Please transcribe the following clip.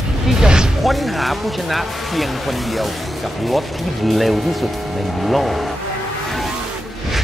ที่จะค้นหาผู้ชนะเพียงคนเดียวกับรถที่เร็วที่สุดในโลก